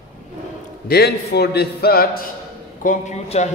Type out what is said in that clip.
Then for the third computer.